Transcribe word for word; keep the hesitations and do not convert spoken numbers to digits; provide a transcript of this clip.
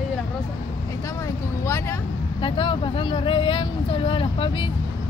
De las Rosas. Estamos en Cucubano. La estamos pasando re bien. Un saludo a los papis.